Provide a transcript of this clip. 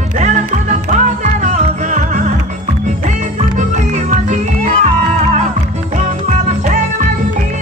Ela é toda poderosa, tem encanto e magia. Quando ela chega nas meninas.